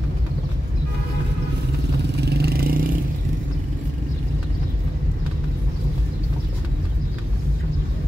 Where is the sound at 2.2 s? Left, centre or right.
Right.